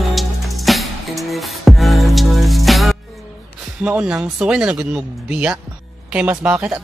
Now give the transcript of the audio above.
Maunang suway na lang gud mo biya. Kay mas makakita.